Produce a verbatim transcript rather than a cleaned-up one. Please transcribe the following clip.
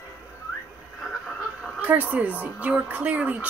Curses, you're clearly